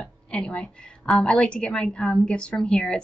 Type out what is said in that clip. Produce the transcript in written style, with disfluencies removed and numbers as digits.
Anyway, I like to get my gifts from here.